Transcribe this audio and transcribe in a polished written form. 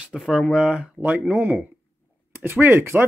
The firmware like normal. It's weird because I've